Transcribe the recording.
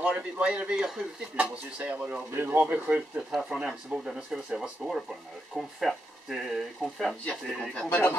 Vad är det vi har skjutit nu? Måste ju säga vad du har skjutit. Nu har vi skjutit här från MC-boden. Nu ska vi se, vad står det på den här? Konfett. Konfett. Jättekonfett. Men de